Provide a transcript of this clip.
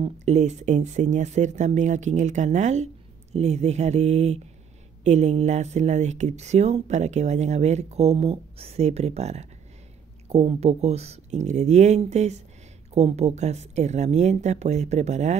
Les enseñé a hacer también aquí en el canal. Les dejaré el enlace en la descripción para que vayan a ver cómo se prepara. Con pocos ingredientes, con pocas herramientas puedes preparar.